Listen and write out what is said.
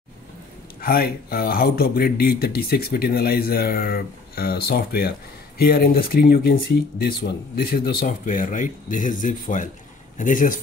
Hi, how to upgrade DH36 Weight Analyzer software. Here in the screen you can see this one. This is the software, right? This is zip file, and this is